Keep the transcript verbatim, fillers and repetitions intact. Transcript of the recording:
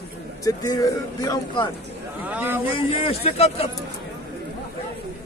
تدي بعمقان. ي ي ي.